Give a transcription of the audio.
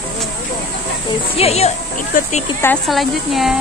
Yuk, yuk, ikuti kita selanjutnya.